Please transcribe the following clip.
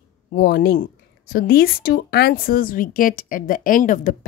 Warning. So these two answers we get at the end of the